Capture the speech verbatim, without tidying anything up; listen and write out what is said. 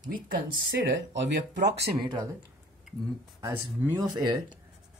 We consider, or we approximate rather, as mu of air.